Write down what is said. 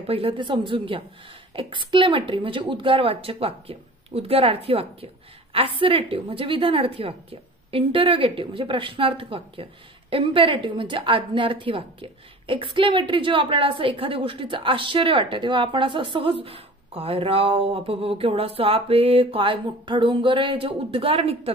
पहिलं ते समजून घ्या. एक्सक्लेमेटरी म्हणजे उद्गारवाचक वाक्य, उद्गारार्थी वाक्य. ॲसरेटिव्ह म्हणजे विधानार्थी वाक्य. इंटरोगेटिव्ह म्हणजे प्रश्नार्थक वाक्य. इम्पेरेटिव्ह म्हणजे आज्ञार्थी वाक्य. एक्सक्लेमेटरी जेव्हा आपल्याला असं एखाद्या गोष्टीचं आश्चर्य वाटतं तेव्हा आपण असं सहज, काय राव, अबाबा केवढा साप आहे, काय मोठा डोंगर आहे, जे उद्गार निघतात.